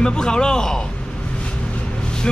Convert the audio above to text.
你们不烤肉？你